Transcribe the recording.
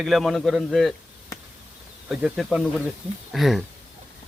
এগুলা মনে করেন যে ওই যে 53 করে বেচছি। হ্যাঁ।